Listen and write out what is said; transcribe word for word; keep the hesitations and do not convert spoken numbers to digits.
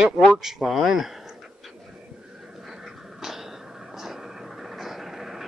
It works fine.